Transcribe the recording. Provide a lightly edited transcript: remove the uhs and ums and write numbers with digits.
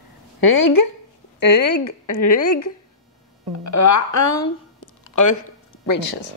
Rig, rig, rig, rotten, riches.